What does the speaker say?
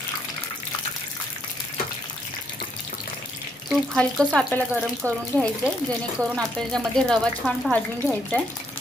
तूप हलकंसं आपल्याला गरम करून घ्यायचं आहे, जेणेकरून आपल्याला त्याच्यामध्ये रवा छान भाजून घ्यायचा आहे.